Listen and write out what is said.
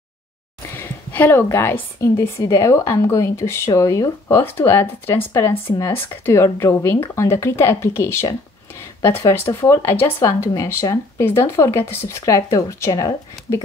Hello guys, in this video I'm going to show you how to add transparency mask to your drawing on the Krita application. But first of all, I just want to mention, please don't forget to subscribe to our channel, because